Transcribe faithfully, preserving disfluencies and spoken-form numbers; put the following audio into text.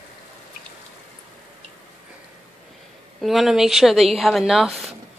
You want to make sure that you have enough.